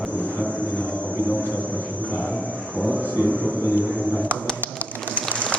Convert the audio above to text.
คุณครับในนามของพี่น้องชาวจังหวัดสงขลาขอเสียงปรบมือดังๆต้อนรับท่าน